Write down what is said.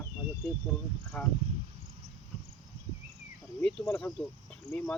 माझं ते प्रोडक्ट खा. तर मी तुम्हाला सांगतो, मी.